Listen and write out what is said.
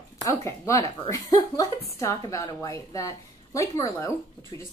Okay, whatever. Let's talk about a white that, like Merlot, which we just